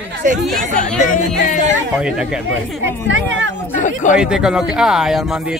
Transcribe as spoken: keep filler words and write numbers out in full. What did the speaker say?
Sí, se lleva bien. Oíste que pues. Oíste con lo que. Ay, Armandito.